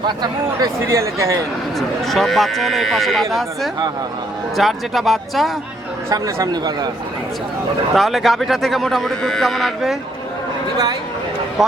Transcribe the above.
বাচ্চা মোটে সিরিয়ালে দেখেন। সব বাচ্চা হলো এই পাশে বাঁধা আছে। হ্যাঁ হ্যাঁ হ্যাঁ। যার যেটা বাচ্চা সামনে সামনে বাজার। তাহলে গাভীটা থেকে মোটামুটি দুধ কেমন আসবে? জি ভাই।